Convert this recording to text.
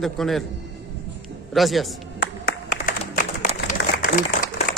Con él. Gracias.